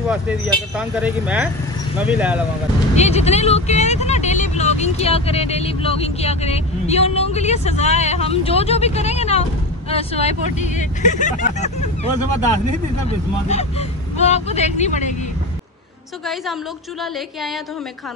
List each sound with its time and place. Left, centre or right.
0.1 s speech: centre
3.0 s speech: left
13.5 s speech: left
17.0 s speech: centre